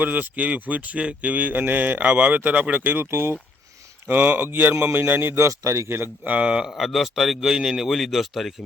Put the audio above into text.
જબરજસ્ત કેવી ફૂટ છે કેવી. અને આ વાવેતર આપણે કર્યું હતું 11મા મહિનાની 10 તારીખે, એટલે આ 10 તારીખ ગઈ નહીં ને ઓલી 10 તારીખે.